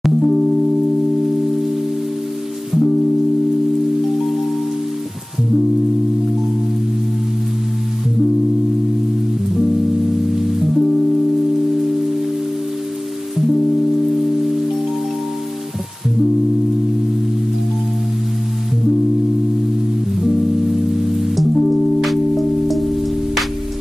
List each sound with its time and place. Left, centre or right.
0.0 s music: centre
2.7 s music: centre
9.5 s music: centre
13.4 s music: centre
20.2 s music: centre